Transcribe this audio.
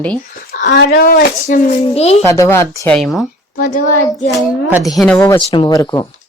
6వ వచనం నుండి 10వ అధ్యాయము 10వ అధ్యాయము 15వ వచనము వరకు.